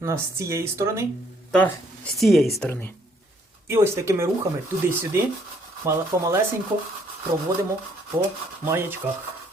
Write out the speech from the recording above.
У нас з цієї сторони та з цієї сторони. І ось такими рухами туди-сюди помалесенько проводимо по маячках.